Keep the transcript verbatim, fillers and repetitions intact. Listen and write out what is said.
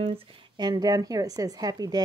And down here it says Happy Day.